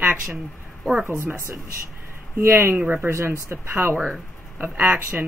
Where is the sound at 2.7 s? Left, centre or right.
Right.